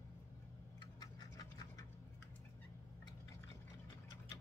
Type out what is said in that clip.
(no speech)